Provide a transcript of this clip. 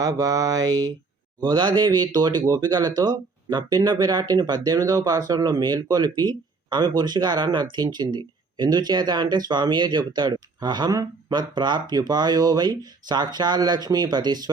Bye. Godadevi తోటి గోపికలతో నప్పిన్న పిరాటిని 18వ పాసురంలో మేల్కొలిపి ఆమె పురుషకారాన్ని అర్థించింది. ఎందుచేత అంటే స్వామియే చెబుతాడు. అహం మత్ప్రాప్యుపాయో వై సాక్షాల్లక్ష్మీ పతిస్వయం.